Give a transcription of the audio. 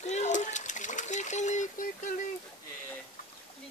Quickly, quickly.